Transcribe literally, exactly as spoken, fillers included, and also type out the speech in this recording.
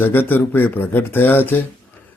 જગત રૂપે પ્રગટ થયા છે.